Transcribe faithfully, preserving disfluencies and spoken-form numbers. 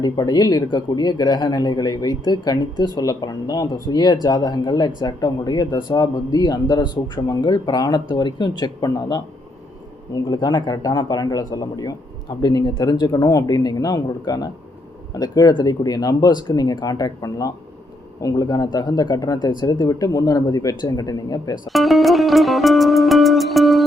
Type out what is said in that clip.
அடிப்படையில் இருக்கக்கூடிய கிரக நிலைகளை வைத்து கணித்து சொல்ல பலன் தான் அந்த சுய ஜாதகங்களில் எக்ஸாக்டாக உங்களுடைய தசா புத்தி அந்தர சூக்ஷமங்கள் பிராணத்து வரைக்கும் செக் பண்ணாதான் உங்களுக்கான கரெக்டான பலன்களை சொல்ல முடியும். அப்படி நீங்கள் தெரிஞ்சுக்கணும் அப்படின்னீங்கன்னா உங்களுக்கான அந்த கீழே தெரியக்கூடிய நம்பர்ஸ்க்கு நீங்கள் காண்டாக்ட் பண்ணலாம். உங்களுக்கான தகுந்த கட்டணத்தை செலுத்திவிட்டு முன் அனுமதி பெற்று எங்கிட்ட நீங்கள் பேசலாம்.